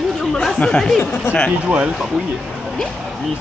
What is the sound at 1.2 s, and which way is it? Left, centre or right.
Speech, left.